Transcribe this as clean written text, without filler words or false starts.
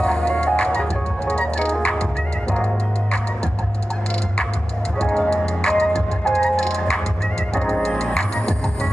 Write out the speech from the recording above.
(no speech)